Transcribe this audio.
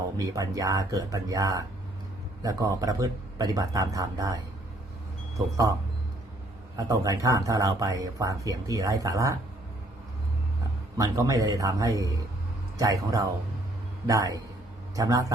มีปัญญาเกิดปัญญา แล้วก็ประพฤติปฏิบัติตามธรรมได้ ถูกต้อง ถ้าตรงกันข้ามถ้าเราไปฟังเสียงที่ไร้สาระ มันก็ไม่ได้ทำให้ ใจของเรา ได้ ชำระ